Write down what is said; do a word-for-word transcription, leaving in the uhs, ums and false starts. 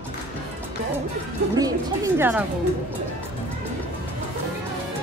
우리 챌린지하라고.